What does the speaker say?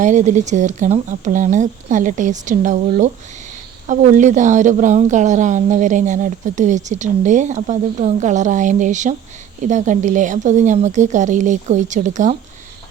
ഇതിൽ ചേർക്കണം, അപ്പോഴാണ് നല്ല ടേസ്റ്റ് ഉണ്ടാവുള്ളൂ. അപ്പോൾ ഉള്ളി ഇതാ ഒരു ബ്രൗൺ കളറാകുന്ന വരെ ഞാൻ അടുപ്പത്ത് വെച്ചിട്ടുണ്ട്. അപ്പോൾ അത് ബ്രൗൺ കളറായതിന് ശേഷം ഇതാ കണ്ടില്ലേ, അപ്പോൾ അത് നമുക്ക് കറിയിലേക്ക് ഒഴിച്ചെടുക്കാം.